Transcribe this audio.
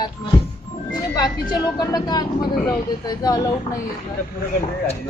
आतमध्ये. तुम्ही बाकीच्या लोकांना का आतमध्ये जाऊ देताय, जर अलाउड नाही आहे तर?